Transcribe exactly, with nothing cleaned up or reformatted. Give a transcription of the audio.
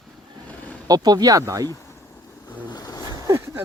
Opowiadaj.